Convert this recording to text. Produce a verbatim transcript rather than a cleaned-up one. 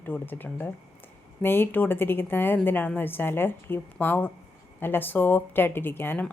ഇട്ട് കൊടുത്തിട്ടുണ്ട്. നെയ്യ് ഇട്ട് കൊടുത്തിരിക്കുന്നത് എന്തിനാണെന്ന് വെച്ചാൽ ഈ ഉപ്പുമാവ് നല്ല സോഫ്റ്റായിട്ടിരിക്കാനും.